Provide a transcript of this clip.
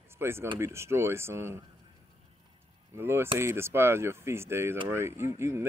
This place is going to be destroyed soon. The Lord said he despised your feast days, all right? You.